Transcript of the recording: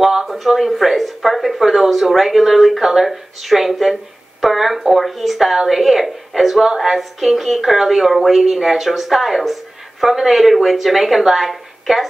While controlling frizz, perfect for those who regularly color, strengthen, perm, or heat style their hair, as well as kinky, curly, or wavy natural styles. Formulated with Jamaican black castor.